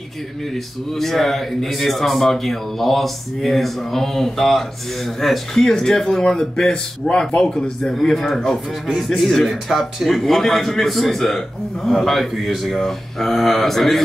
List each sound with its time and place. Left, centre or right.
0.9 s speech: centre
6.2 s speech: centre
7.9 s speech: centre